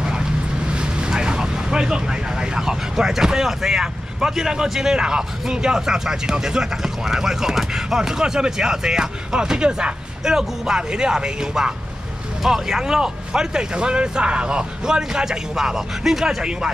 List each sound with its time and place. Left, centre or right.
0.0 s vehicle: centre
0.7 s speech: centre